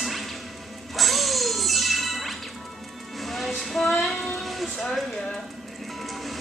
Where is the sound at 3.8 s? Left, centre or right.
Centre.